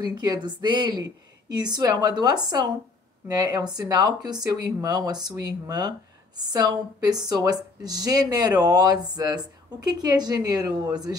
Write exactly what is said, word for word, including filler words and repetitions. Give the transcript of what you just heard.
Brinquedos dele, isso é uma doação, né? É um sinal que o seu irmão, a sua irmã são pessoas generosas. O que que é generoso?